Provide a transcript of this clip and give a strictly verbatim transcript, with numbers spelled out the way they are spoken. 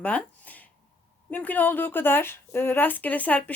Ben. Mümkün olduğu kadar rastgele serpiştirdim.